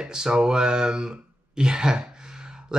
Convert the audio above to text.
So, yeah.